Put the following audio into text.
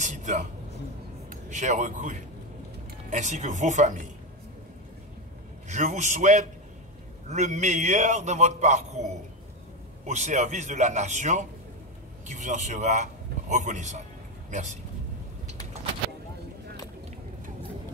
Chers recrues, ainsi que vos familles, je vous souhaite le meilleur dans votre parcours au service de la nation qui vous en sera reconnaissante. Merci.